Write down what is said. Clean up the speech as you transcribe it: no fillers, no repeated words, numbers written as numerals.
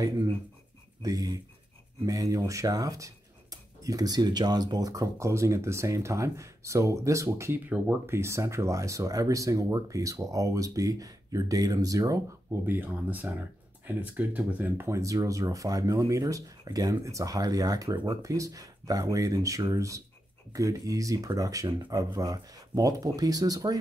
Tighten the manual shaft. You can see the jaws both closing at the same time. So this will keep your workpiece centralized. So every single workpiece will always be, your datum zero will be on the center. And it's good to within 0.005 millimeters. Again, it's a highly accurate workpiece. That way it ensures good, easy production of multiple pieces or